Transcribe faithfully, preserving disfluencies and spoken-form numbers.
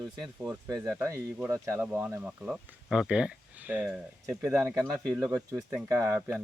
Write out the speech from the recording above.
చూసి fourth page అట. ఇవి కూడా చాలా బాగున్నాయి మొక్కలు. ఓకే. అంటే చెప్పేదానికన్నా ఫీల్డ్లోకి వచ్చి చూస్తే ఇంకా హ్యాపీ.